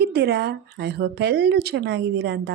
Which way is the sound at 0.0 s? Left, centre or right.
Right.